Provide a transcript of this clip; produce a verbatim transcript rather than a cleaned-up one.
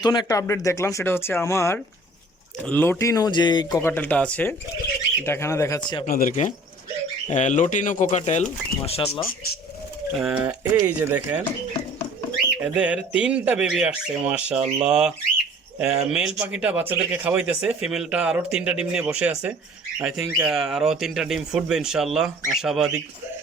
নতুন একটা আপডেট দেখলাম, সেটা হচ্ছে আমার লোটিনো যে ককাটেলটা আছে, এটা এখানে দেখাচ্ছি আপনাদেরকে। লোটিনো কোকাটেল, মাশাল্লাহ। এই যে দেখেন, এদের তিনটা বেবি আসছে মাশাল্লাহ। মেল পাখিটা বাচ্চাদেরকে খাওয়াইতেছে, ফিমেলটা আরও তিনটা ডিম নিয়ে বসে আছে। I think আরও তিনটা ডিম ফুটবে ইনশাল্লাহ, আশাবাদী।